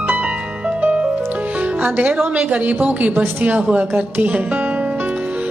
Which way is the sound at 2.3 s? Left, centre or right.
Right.